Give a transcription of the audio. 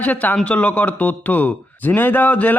চাঞ্চল্যকর তথ্য। ঝিনাইদহ জেলা।